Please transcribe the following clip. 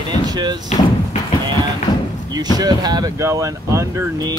Inches, and you should have it going underneath.